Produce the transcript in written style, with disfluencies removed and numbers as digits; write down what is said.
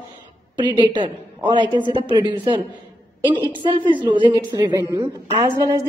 predator, or I can say the producer in itself is losing its revenue, as well as the